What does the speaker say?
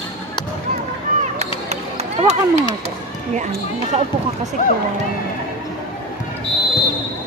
Hawakan mo nga to. Yan. Nakaupo ka kasi kawawa naman.